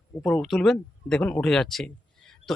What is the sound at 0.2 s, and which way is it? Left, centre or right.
Speech, centre.